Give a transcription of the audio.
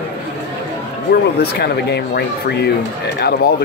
Where will this kind of a game rank for you out of all the